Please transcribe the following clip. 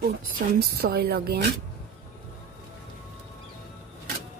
Put some soil again.